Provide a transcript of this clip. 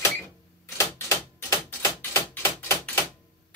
(no speech)